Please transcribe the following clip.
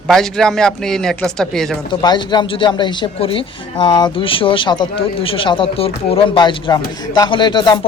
22 গ্রামে আপনি এই নেকলেসটা পেয়ে যাবেন। তো 22 গ্রাম যদি আমরা হিসেব করি, 277 পূরণ 22 গ্রাম, তাহলে এটার দাম।